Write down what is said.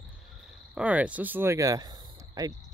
Alright, so this is like a, I